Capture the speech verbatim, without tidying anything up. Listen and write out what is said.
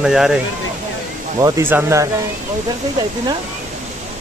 नज़ारे बहुत ही शानदार। इधर से ही जाती ना।